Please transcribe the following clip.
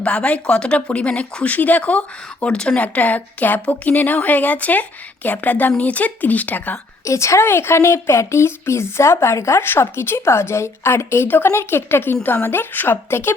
বাবাই কতটা পরিমাণে খুশি দেখো, ওর জন্য একটা ক্যাপও কিনে নেওয়া হয়ে গেছে। ক্যাপটার দাম নিয়েছে 30 টাকা। এছাড়াও এখানে patties, pizza, burger সব কিছুই পাওয়া যায়। আর এই দোকানের কেকটা কিন্তু আমাদের সব থেকে।